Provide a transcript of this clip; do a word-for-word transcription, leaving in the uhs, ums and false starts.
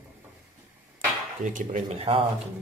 كاين اللي كيبغي الملحة، كاين.